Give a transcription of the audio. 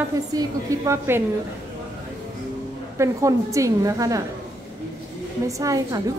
เพซซี่ก็คิดว่าเป็นคนจริงนะคะน่ะ ไม่ใช่ค่ะหรือ